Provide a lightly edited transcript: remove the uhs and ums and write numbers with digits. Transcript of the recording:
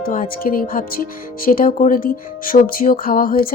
তো আজকে ভাবছি সেটাও করে দিই, সবজিও খাওয়া হয়ে যায়।